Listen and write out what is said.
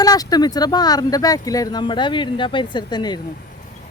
അഷ്ടമിച്ചിറ ബാറിന്റെ ബാക്കിലായിരുന്നു, നമ്മുടെ വീടിന്റെ പരിസരത്ത് തന്നെയായിരുന്നു.